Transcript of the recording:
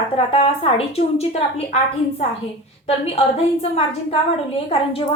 तर आता साडीची उंची तर आपली 8 इंच आहे, तर मी अर्धा इंच मार्जिन का वाढवली आहे, कारण जेव्हा